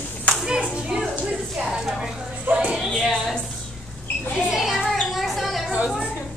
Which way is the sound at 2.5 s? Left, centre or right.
Right.